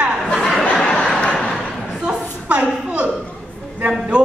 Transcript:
So spiteful. Them.